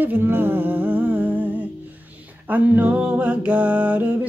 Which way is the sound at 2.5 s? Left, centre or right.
Centre.